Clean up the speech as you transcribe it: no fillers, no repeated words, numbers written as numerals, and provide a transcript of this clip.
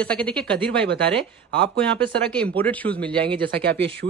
जैसा कि देखिए कदीर भाई बता रहे आपको यहाँ पे इस तरह के इंपोर्टेड शूज मिल जाएंगे। जैसा कि आप ये शूज।